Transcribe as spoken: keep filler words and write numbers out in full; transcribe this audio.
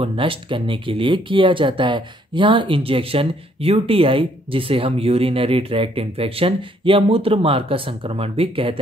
नष्ट करने के लिए किया जाता है। यहाँ injection U T I, जिसे हम urinary tract infection या मूत्र मार्ग का संक्रमण भी कहते हैं।